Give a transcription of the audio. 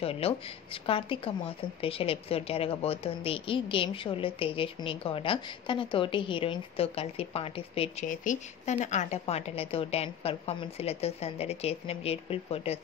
షోలో కార్తీక మాసం special episode జరగబోతుంది. ఈ గేమ్ షోలో తేజస్విని గౌడ తన తోటి హీరోయిన్స్తో కలిసి పార్టిసిపేట్ చేసి తన ఆటపాటలతో, డ్యాన్స్ పర్ఫార్మెన్స్లతో సందడి చేసిన బ్యూటిఫుల్ ఫొటోస్.